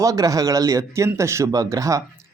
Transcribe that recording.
ನವಗ್ರಹಗಳಲ್ಲಿ ಅತ್ಯಂತ ಶುಭ ಗ್ರಹ.